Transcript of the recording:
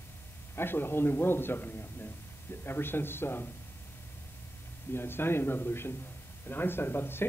Actually, a whole new world is opening up now. Ever since the Einsteinian Revolution, and Einstein, about the same